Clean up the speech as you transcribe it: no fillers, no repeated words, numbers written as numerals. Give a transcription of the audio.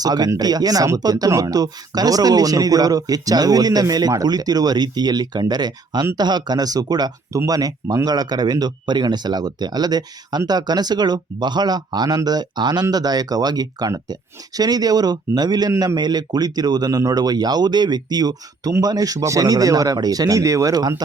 ಆ ವ್ಯಕ್ತಿಯ ಸಂಪತ್ತು ಮತ್ತು ಕನಸಿನಲ್ಲಿ ಶನಿದೇವರು ನವಿಲಿನ ಮೇಲೆ ಕುಳಿತಿರುವ ರೀತಿಯಲ್ಲಿ ಕಂಡರೆ ಅಂತಹ ಕನಸು ಕೂಡ ತುಂಬಾನೇ ಮಂಗಳಕರವೆಂದು ಪರಿಗಣಿಸಲಾಗುತ್ತೆ. ಅಲ್ಲದೆ ಅಂತಹ ಕನಸುಗಳು ಬಹಳ ಆನಂದದಾಯಕವಾಗಿ ಕಾಣುತ್ತೆ. ಶನಿದೇವರು ನವಿಲಿನ ಮೇಲೆ ಕುಳಿತಿರುವುದನ್ನು ನೋಡುವ ಯಾವುದೇ ವ್ಯಕ್ತಿಯು ತುಂಬಾನೇ ಶುಭ ಫಲಗಳನ್ನು ಪಡೆಯುತ್ತಾನೆ. ಶನಿದೇವರು. ಅಂತಹ.